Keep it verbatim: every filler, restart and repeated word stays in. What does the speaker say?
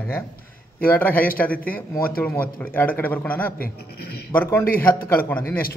ಇವೆರಡರಾಗ highest ಯಾವ್ದೈತಿ? ಮೂವತ್ತೇಳು ಮೂವತ್ತೇಳು. ಎರಡು ಕಡೆ ಬರ್ಕೊಳಣ ಅಪ್ಪಿ. ಬರ್ಕೊಂಡು ಈ ಹತ್ತು ಕಳ್ಕೊಳ, ನಿನ್ನ ಎಷ್ಟು?